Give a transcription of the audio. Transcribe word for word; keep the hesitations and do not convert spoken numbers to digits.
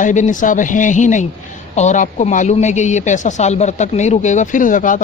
निसाब हैं ही नहीं और आपको मालूम है कि ये पैसा साल भर तक नहीं रुकेगा, फिर ज़कात।